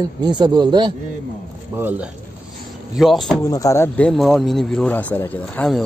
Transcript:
Minsa bo'ldi. Bemalol. Bo'ldi. Yog' suvini qarab bemalol minib yuraverasizlar akalar. Hamma.